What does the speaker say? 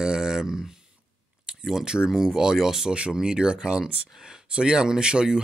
You want to remove all your social media accounts. So yeah, I'm going to show you